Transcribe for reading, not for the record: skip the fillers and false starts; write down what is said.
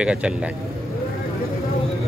का चल रहा है।